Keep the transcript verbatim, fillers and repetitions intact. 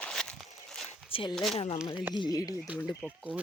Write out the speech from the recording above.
ചെല്ലനാ നമ്മളെ ലീഡ് ചെയ്തുകൊണ്ട് പൊക്കോ.